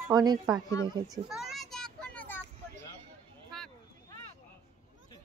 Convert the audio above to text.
অনেক পাখি দেখেছি।